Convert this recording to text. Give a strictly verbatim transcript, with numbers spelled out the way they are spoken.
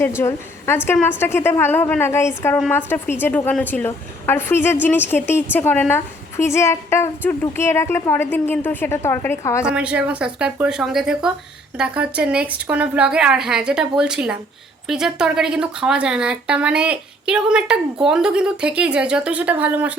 ঝোল। আজকের মাছটা খেতে ভালো হবে না গাইস, কারণ মাছটা ফ্রিজে ঢোকানো ছিল, আর ফ্রিজের জিনিস খেতে ইচ্ছে করে না। ফ্রিজে একটা কিছু ঢুকিয়ে রাখলে পরের দিন কিন্তু সেটা তরকারি খাওয়া যায়। কমেন্ট, শেয়ার এবং সাবস্ক্রাইব করে সঙ্গে থেকো। দেখা হচ্ছে নেক্সট কোনো ব্লগে। আর হ্যাঁ, যেটা বলছিলাম, ফ্রিজের তরকারি কিন্তু খাওয়া যায় না, একটা মানে কীরকম একটা গন্ধ কিন্তু থেকেই যায়, যত সেটা ভালো মশলা।